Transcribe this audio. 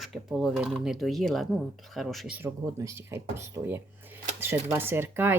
Половину не доїла, ну, тут хороший срок годності, хай постоє. Ще два сирка.